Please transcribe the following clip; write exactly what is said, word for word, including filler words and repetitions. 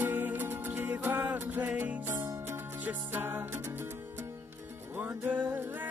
Give a place, just a wonderland.